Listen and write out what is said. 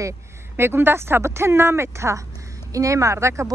Мегум, даста бите, намета. Инаи мардака.